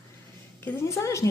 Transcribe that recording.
Kiedy niezależnie